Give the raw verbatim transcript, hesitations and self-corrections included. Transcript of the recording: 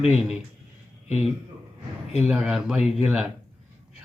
এনে এই এলাকার বা এই জেলার।